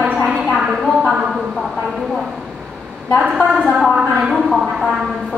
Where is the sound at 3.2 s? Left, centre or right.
Centre.